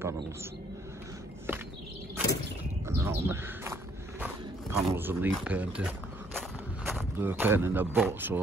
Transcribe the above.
Panels. And then on the panels that need painting. They're a pain in the butt, so.